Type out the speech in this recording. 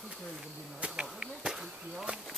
ที่เจออยู่บนดินนะครับดอกเล็กๆสีเขียว